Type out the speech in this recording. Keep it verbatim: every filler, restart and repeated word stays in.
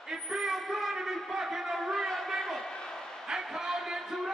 It feels good to be fucking a real nigga. I called in two.